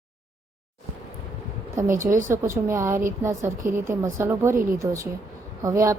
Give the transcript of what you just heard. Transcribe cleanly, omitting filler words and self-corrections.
તમે જોઈ શકો છો, મેં આ રીતના સરખી રીતે મસાલો ભરી લીધો છે. હવે.